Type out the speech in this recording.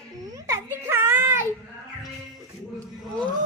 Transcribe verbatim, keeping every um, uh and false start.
হুম, তাড়াতাড়ি খাই।